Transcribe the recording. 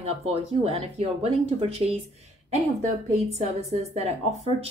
Up for you. And if you are willing to purchase any of the paid services that I offer,